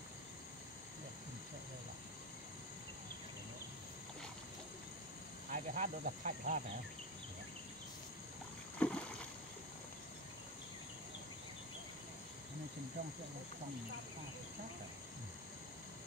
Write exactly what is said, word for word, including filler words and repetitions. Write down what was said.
Ai cái hát đó là khách hát này. Này chân trong sẽ trong ta chắc rồi.